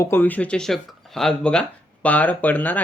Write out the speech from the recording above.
खो खो विश्वचषक हा बघा पार पडणार.